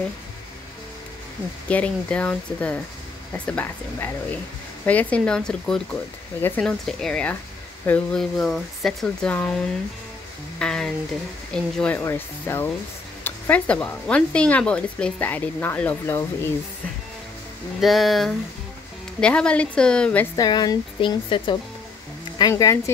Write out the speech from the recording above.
Getting down to the, that's the bathroom, by the way. We're getting down to the good good. We're getting down to the area where we will settle down and enjoy ourselves. First of all, one thing about this place that I did not love, love is they have a little restaurant thing set up, and granted,